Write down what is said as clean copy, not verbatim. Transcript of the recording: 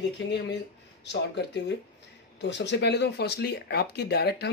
देखेंगे हमें सॉल्व करते हुए। तो सबसे पहले तो फर्स्टली आपकी डायरेक्ट हम।